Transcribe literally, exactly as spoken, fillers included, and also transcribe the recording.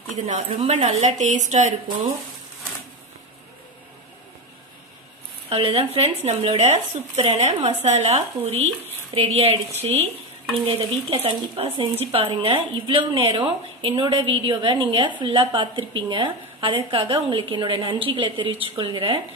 இது நான் ரொம்ப நல்லா டேஸ்டா இருக்கும். அவ்வளோதான் ஃப்ரெண்ட்ஸ், நம்மளோட சூப்பரான மசாலா பூரி ரெடி ஆயிடுச்சு. நீங்கள் இதை வீட்டில் கண்டிப்பாக செஞ்சு பாருங்கள். இவ்வளவு நேரம் என்னோட வீடியோவை நீங்கள் ஃபுல்லாக பார்த்துருப்பீங்க. அதற்காக உங்களுக்கு என்னோட நன்றிகளை தெரிவித்துக் கொள்கிறேன்.